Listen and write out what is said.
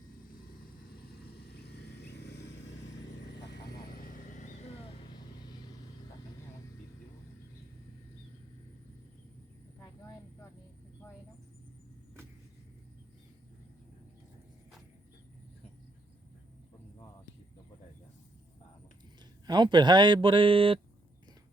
ตักขาหน่อย เออ ตักกันแห้งมันติดอยู่ ถ่ายน้อยก่อนนี้ค่อยๆเนาะ คนก็เอาคลิปก็บ่ได้แล้วปลาบ่ เอาไปไทยบ่ได้